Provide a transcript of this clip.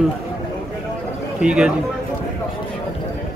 ठीक है जी।